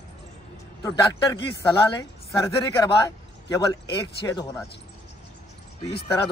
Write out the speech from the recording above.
तो डॉक्टर की सलाह लें, सर्जरी करवाएं, केवल एक छेद होना चाहिए। तो इस तरह।